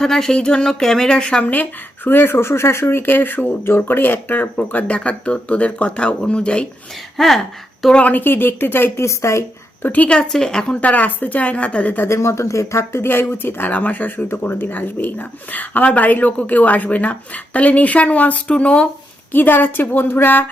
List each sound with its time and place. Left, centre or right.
0.0 s speech: centre
2.0 s speech: left
7.2 s a woman's voice: centre
8.0 s a woman's voice: left
9.0 s speech: left
9.8 s speech: left
10.1 s speech: centre
10.8 s a woman's voice: left
12.0 s speech: left
13.0 s a woman's voice: left
13.7 s speech: left
19.3 s a woman's voice: left